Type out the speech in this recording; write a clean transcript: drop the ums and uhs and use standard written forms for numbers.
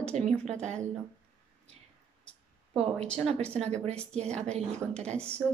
C'è mio fratello. Poi c'è una persona che vorresti avere lì con te adesso?